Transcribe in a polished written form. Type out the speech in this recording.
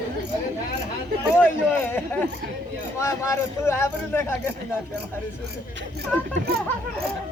ઓય ઓય, મારે તું આબરૂ ને કાકે નાખે મારી.